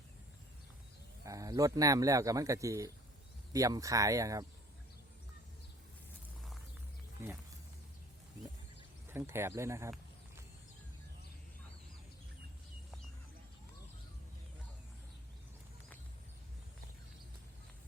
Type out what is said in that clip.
รดน้ำแล้วก็มันก็จะ เตรียมขายอะครับ เนี่ย ทั้งแถบเลยนะครับ